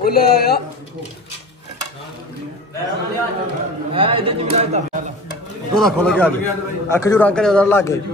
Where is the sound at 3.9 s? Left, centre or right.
Centre.